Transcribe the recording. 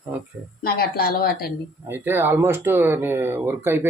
నాకు అట్లా అలవాటండి. అయితే ఆల్మోస్ట్ వర్క్ అయిపోయింది.